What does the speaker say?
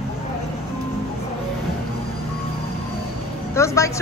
Those bikes